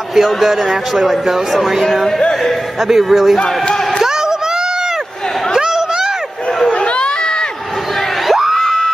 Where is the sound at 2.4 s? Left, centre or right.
Centre.